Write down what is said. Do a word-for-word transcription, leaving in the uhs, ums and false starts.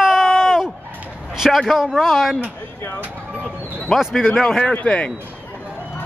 Chug home run. There you go. Must be the no hair thing.